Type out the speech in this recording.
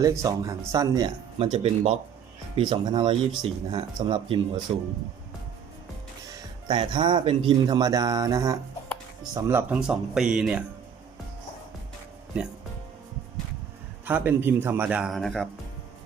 เลข2หางสั้นเนี่ยมันจะเป็นบล็อกปี 2524 นะฮะสำหรับพิมพ์หัวสูง แต่ถ้าเป็นพิมพ์ธรรมดานะฮะ สำหรับทั้ง2ปีเนี่ย ถ้าเป็นพิมพ์ธรรมดานะครับ